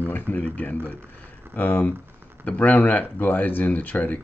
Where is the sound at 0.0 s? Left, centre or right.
Left.